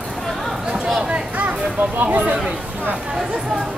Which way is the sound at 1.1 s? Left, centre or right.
Right.